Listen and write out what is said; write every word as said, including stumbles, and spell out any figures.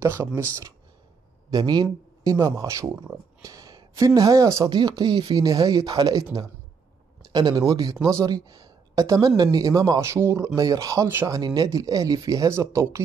منتخب مصر. ده مين؟ إمام عاشور. في النهاية يا صديقي، في نهاية حلقتنا، أنا من وجهة نظري أتمنى أن إمام عاشور ما يرحلش عن النادي الأهلي في هذا التوقيت.